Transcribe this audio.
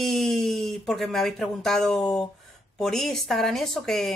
Y porque me habéis preguntado por Instagram y eso, que